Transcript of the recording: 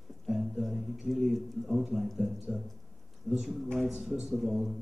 And he clearly outlined that those human rights, first of all,